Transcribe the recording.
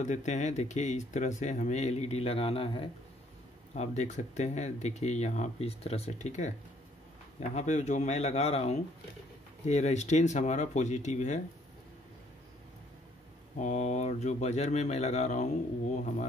देते हैं। देखिए इस तरह से हमें एलईडी लगाना है, आप देख सकते हैं। देखिए यहाँ पे इस तरह से, ठीक है। यहाँ पे जो मैं लगा रहा हूँ ये रेजिस्टेंस हमारा पॉजिटिव है और जो बजर में मैं लगा रहा हूँ वो हमारा।